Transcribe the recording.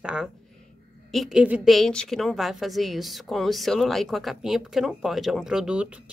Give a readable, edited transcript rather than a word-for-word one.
tá? E evidente que não vai fazer isso com o celular e com a capinha, porque não pode. É um produto.